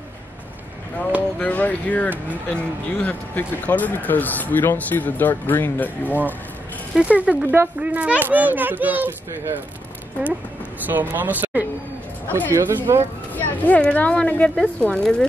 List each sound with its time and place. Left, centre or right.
1.4 s speech: centre
7.0 s a child's voice: centre
10.9 s a child's voice: right
12.3 s speech: left
12.5 s speech: right
13.3 s speech: centre